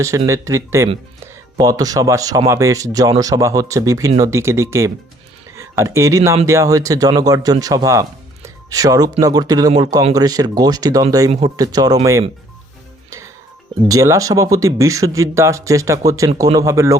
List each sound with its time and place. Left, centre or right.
0.3 s speech: centre
11.3 s speech: right
11.5 s speech: centre
13.8 s speech: centre